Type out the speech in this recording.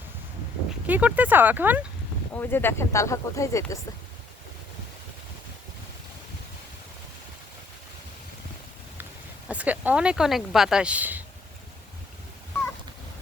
কি করতে চাও এখন? ওই যে দেখেন তালহা কোথায় যেতেছে। আজকে অনেক অনেক বাতাস।